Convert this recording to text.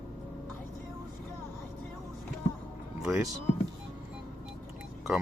Waze.